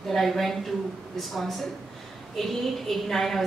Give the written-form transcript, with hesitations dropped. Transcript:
That I went to Wisconsin. 88, 89, I was